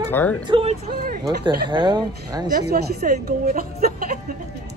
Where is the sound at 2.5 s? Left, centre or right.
Right.